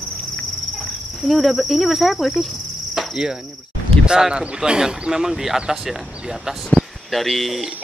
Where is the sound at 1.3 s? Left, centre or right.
Centre.